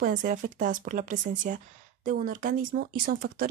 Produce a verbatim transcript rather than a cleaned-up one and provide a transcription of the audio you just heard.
pueden ser afectadas por la presencia de un organismo y son factores.